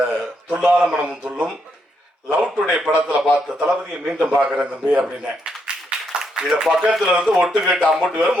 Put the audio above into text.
துள்ளாத மனமும் துள்ளும் love today படத்துல பார்த்த தளபதியை மீண்டும் பார்க்கிறேன் தம்பி அப்படின்னு. இதை பக்கத்துல இருந்து ஒட்டு கேட்டு அம்புட்டு பேரும்.